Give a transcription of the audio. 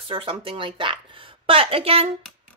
or something like that. But again,